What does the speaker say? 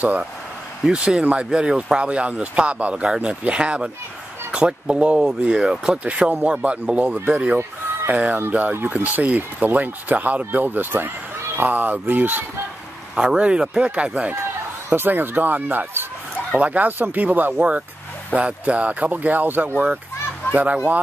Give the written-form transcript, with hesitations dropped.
You've seen my videos probably on this pop bottle garden. If you haven't, click the show more button below the video, and you can see the links to how to build this thing. These are ready to pick, I think. This thing has gone nuts. Well, I got some people at work, that a couple gals at work that I want.